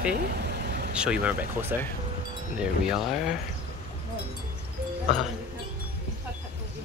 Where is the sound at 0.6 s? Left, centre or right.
Right.